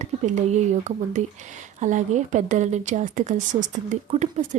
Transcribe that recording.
పెళ్ళయ్యే యోగం ఉంది. అలాగే పెద్దల నుంచి ఆస్తి కలిసి వస్తుంది. కుటుంబ.